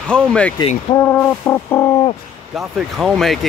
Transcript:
Homemaking. Gothic homemaking.